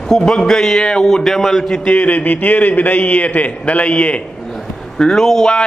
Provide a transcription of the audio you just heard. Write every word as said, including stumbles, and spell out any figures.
Ku bëgg a yeewu demal ci téere bi, téere bi day yeete, dalay yee. Lu waay.